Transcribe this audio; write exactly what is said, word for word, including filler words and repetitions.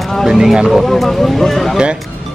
Bendingan tuh. Oke.